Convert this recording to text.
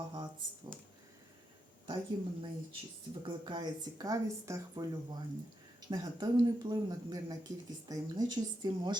Багатство. Таємничість викликає цікавість та хвилювання. Негативний вплив: надмірна кількість таємничості може.